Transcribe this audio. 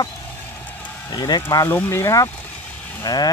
ตีเล็กมาลุมอีกนะครับ